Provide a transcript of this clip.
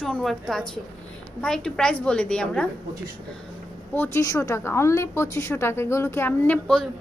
Stone work তো আছে। ভাই, একটু প্রাইস বলে দিই আমরা। 2500 টাকা। 2500 টাকা, অনলি 2500 টাকা। এগুলো কি এমনি?